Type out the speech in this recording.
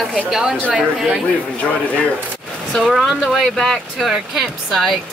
Okay, y'all enjoy it. Very good. We've enjoyed it here. So we're on the way back to our campsite.